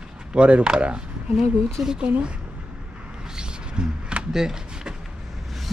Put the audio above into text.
割れるから。金具映るかな。うん、で。